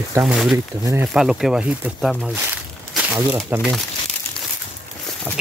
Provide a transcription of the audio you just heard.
Están maduritas. Miren ese palo qué bajito está, maduras también. Aquí.